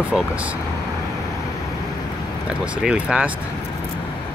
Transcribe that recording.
Focus. That was really fast.